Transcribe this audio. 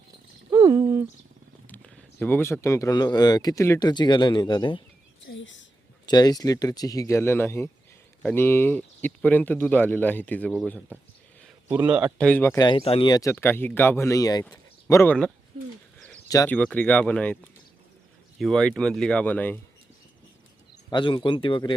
हे बघू शकता मित्रांनो, किती लिटरची गॅलन आहे दादा? 40. 40 लिटरची ही गॅलन आहे आणि इथपर्यंत दूध आलेलं आहे तिचं. बघू शकता, पूर्ण 28 बकऱ्या आहेत आणि याच्यात काही गाभणही आहेत, बरोबर ना? चारची बकरी गाभण आहेत. ही व्हाईटमधली गाभण आहे. अजून कोणती बकरी?